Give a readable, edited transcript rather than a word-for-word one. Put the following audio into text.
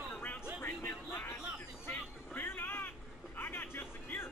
Around spreading their lies and deceit. Fear not! I got just the cure.